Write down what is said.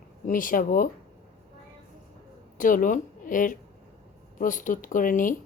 মিশাবো। চলুন এর প্রস্তুত করে নিই।